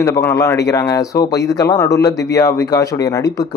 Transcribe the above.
இந்த பக்கம் நல்லா நடிக்கிறாங்க. ஸோ இப்போ இதுக்கெல்லாம் நடுவில் திவ்யா விகாஷுடைய நடிப்புக்கு